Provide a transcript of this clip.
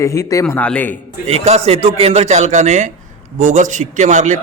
ते म्हणाले. एका सेतू केंद्र चालकाने बोगस शिक्के मारले.